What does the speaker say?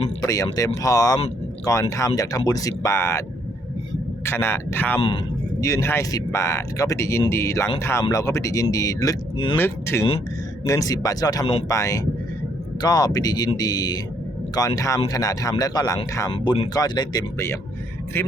เปี่ยมเต็มพร้อม ก่อนทำอยากทำบุญ 10 บาท ขณะทำยื่นให้ 10 บาท ก็ปิติยินดี หลังทำเราก็ปิติยินดีลึกนึกถึงเงิน 10 บาทที่เราทำลงไป ก็ปิติยินดี ก่อนทำขณะทำและก็หลังทำบุญก็จะได้เต็มเปี่ยมคลิป